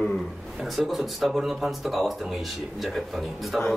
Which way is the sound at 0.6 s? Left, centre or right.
Centre.